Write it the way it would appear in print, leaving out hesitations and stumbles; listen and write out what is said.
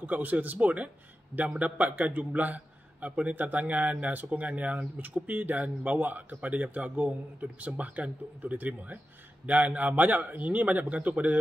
Melakukan usaha tersebut dan mendapatkan jumlah apa ni tantangan dan sokongan yang mencukupi dan bawa kepada Yang di-Pertuan Agong untuk dipersembahkan untuk diterima. Dan ini banyak bergantung pada.